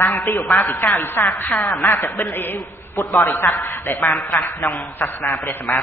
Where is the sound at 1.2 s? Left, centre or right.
Left.